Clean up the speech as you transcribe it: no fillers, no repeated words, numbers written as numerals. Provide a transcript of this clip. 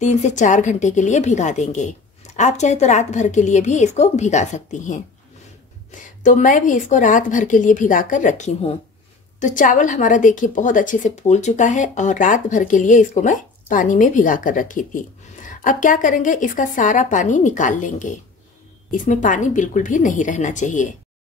3 से 4 घंटे के लिए भिगा देंगे। आप चाहे तो रात भर के लिए भी इसको भिगा सकती हैं। तो मैं भी इसको रात भर के लिए भिगा कर रखी हूँ। तो चावल हमारा देखिए बहुत अच्छे से फूल चुका है और रात भर के लिए इसको मैं पानी में भिगा कर रखी थी। अब क्या करेंगे, इसका सारा पानी निकाल लेंगे। इसमें पानी बिल्कुल भी नहीं रहना चाहिए।